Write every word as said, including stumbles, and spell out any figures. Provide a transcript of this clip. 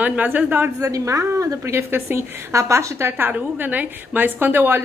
Ânimo, às vezes dá uma desanimada, porque fica assim, a parte de tartaruga, né? Mas quando eu olho